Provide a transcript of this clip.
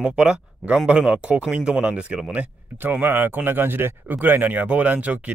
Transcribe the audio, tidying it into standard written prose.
もっぱら頑張るのは国民どもなんですけどもね。とまあ、こんな感じで、ウクライナには防弾チョッキ。